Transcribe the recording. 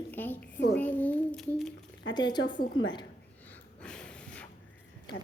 Fogo. Até ach fuk mar.